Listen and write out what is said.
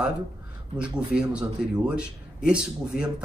Nos governos anteriores. Esse governo está